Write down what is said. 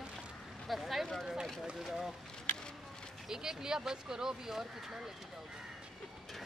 बस साइड हो जाओ, साइड। एक एक लिया बस करो अभी, और कितना लेके जाओगे?